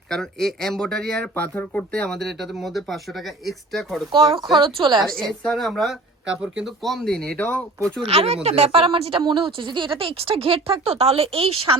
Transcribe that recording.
কারণ এই এমব্রয়ডারি আর পাথর করতে আমাদের এটার মধ্যে 500 টাকা এক্সট্রা খরচ খরচ চলে আসছে। এছাড়া আমরা কাপড় কিন্তু কম দিইনি, এটাও প্রচুর। আরো একটা ব্যাপার আমার যেটা মনে হচ্ছে, যদি এটাতে এক্সট্রা ঘের থাকতো তাহলে এই।